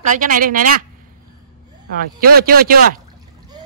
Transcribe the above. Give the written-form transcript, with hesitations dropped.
Lại chỗ này đi, này nè. Rồi, chưa chưa chưa.